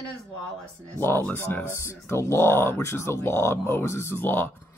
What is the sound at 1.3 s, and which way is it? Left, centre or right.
Speech, left.